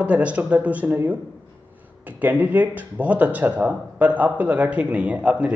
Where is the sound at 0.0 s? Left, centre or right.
Centre.